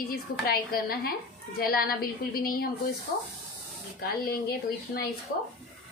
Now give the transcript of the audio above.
इसको फ्राई करना है, जलाना बिल्कुल भी नहीं है हमको। इसको निकाल लेंगे तो इतना इसको।